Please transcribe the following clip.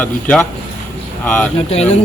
দুইটা আর।